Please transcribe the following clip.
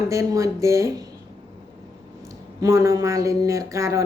আমাদের মধ্যে মনোমালিন্যের কারণে।